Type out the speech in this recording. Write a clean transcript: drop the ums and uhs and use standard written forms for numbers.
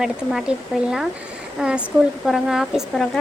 எடுத்து மாட்டிட்டு போயிடலாம். ஸ்கூலுக்கு போகிறவங்க, ஆஃபீஸ் போகிறவங்க.